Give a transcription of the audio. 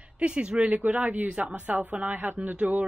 This is really good. I've used that myself when I had an Adora.